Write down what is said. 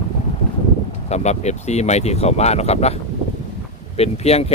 สำหรับ FC ใหม่ที่เข้ามาเนาะครับนะ เป็นเพียงแค่